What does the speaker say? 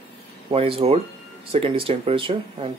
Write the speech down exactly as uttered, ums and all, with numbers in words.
One is hold, second is temperature, and